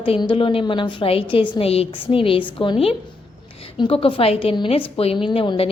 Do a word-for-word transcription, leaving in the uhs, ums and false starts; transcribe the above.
ఇందులోనే మనం ఫ్రై చేసిన ఎగ్స్ని వేసుకొని ఇంకొక five ten minutes పొయ్యి మీదే ఉండని.